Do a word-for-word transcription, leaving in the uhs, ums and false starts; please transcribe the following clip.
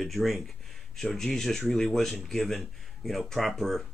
Drink. So Jesus really wasn't given, you know, proper.